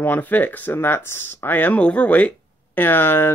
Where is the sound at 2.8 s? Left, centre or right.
Left.